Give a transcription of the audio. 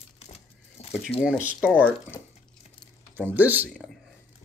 But you want to start from this end.